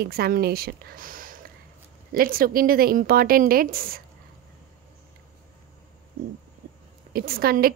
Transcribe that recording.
Examination. Let's look into the important dates. It's conducted.